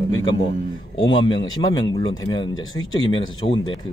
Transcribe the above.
그러니까 뭐 5만 명, 10만 명 물론 되면 이제 수익적인 면에서 좋은데 그.